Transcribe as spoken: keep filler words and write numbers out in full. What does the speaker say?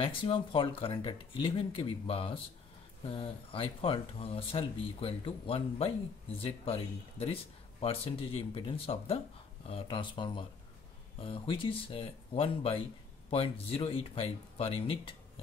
Maximum fault current at eleven K V bus uh, I fault uh, shall be equal to one by Z per unit, that is percentage impedance of the uh, transformer, uh, which is uh, one by zero point zero eight five per unit.